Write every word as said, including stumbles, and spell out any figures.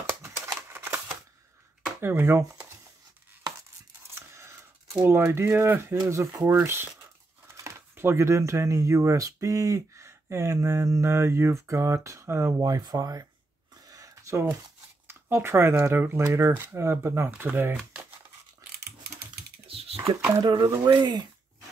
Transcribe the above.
There we go. Whole idea is, of course, plug it into any U S B, and then uh, you've got uh, Wi-Fi. So I'll try that out later, uh, but not today. Let's just get that out of the way.